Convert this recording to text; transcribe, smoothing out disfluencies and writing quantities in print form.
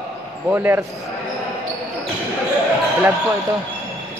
Ballers Club po ito.